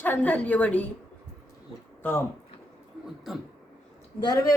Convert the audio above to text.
छान झाली वडी. उत्तम. उत्तम. दरवेळी.